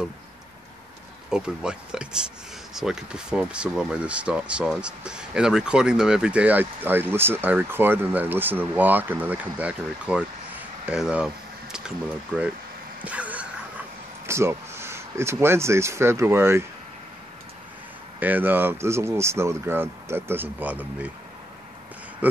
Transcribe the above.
Open mic nights so I can perform some of my new songs. And I'm recording them every day. I listen, I record, and I listen and walk, and then I come back and record. And it's coming up great. So it's Wednesday, it's February, and there's a little snow on the ground. That doesn't bother me.